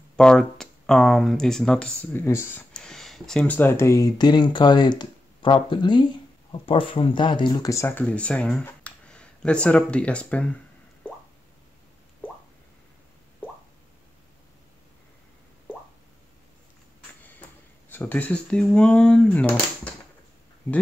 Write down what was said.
Part is not is seems like they didn't cut it properly. Apart from that, they look exactly the same. Let's set up the S Pen. So this is the one. No.